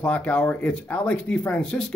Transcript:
O'clock hour, it's Alex DeFrancisco.